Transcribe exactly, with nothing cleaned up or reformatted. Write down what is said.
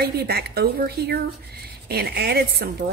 Back over here and added some